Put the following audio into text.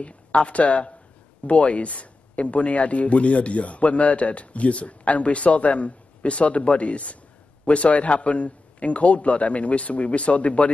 After boys in Buniyadi were murdered. Yes, sir. And we saw them, we saw the bodies. We saw it happen in cold blood. I mean, we saw the bodies.